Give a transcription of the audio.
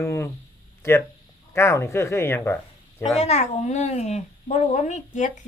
179นี่คืออิหยังก่อน พญานาคองค์หนึ่งนี่บ่รู้ว่ามีเจ็ด